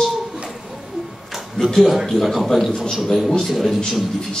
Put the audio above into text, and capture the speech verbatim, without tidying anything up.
Le cœur de la campagne de François Bayrou, c'était la réduction du déficit.